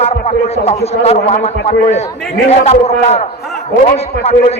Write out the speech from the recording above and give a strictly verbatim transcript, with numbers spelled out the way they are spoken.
Patole Chaushikar, Vaman Patole Nindapurkar, Govind Patole.